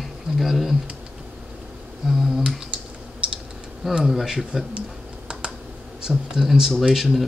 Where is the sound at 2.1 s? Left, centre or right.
Centre.